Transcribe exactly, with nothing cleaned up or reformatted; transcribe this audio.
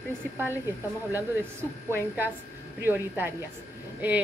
Principales y estamos hablando de subcuencas prioritarias. Eh,